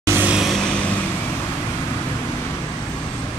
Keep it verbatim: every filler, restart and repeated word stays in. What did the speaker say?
(no speech)